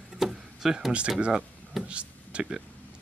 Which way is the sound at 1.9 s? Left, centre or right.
Right.